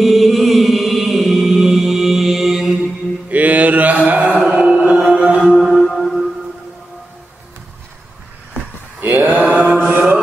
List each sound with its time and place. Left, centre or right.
0.0 s music: centre
3.3 s mantra: right
4.5 s music: right
5.4 s music: centre
9.0 s a sound: right
9.4 s mantra: right